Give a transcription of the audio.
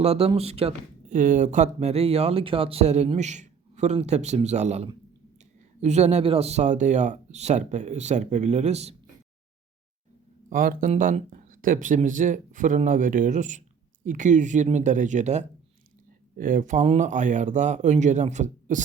Hazırladığımız katmeri yağlı kağıt serilmiş fırın tepsimize alalım. Üzerine biraz sade yağ serpebiliriz. Ardından tepsimizi fırına veriyoruz. 220 derecede fanlı ayarda önceden.